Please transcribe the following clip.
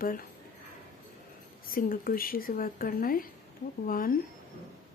पर single crochet से work करना है। 1।